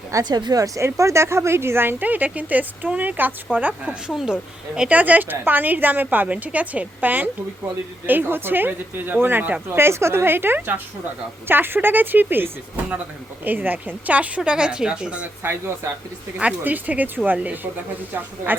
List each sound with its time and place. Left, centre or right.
0.3 s a woman's voice: right
0.8 s a woman's voice: right
4.1 s speech: centre
4.9 s a woman's voice: right
9.7 s a woman's voice: right; by 15.3 s centre
15.4 s a woman's voice: right
16.4 s a woman's voice: right